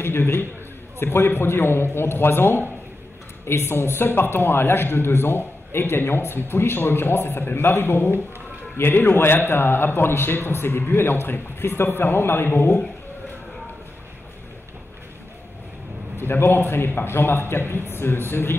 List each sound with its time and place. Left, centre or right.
0.0 s a man's voice: left
16.2 s a man's voice: left